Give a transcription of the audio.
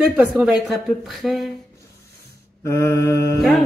Peut-être parce qu'on va être à peu près 15.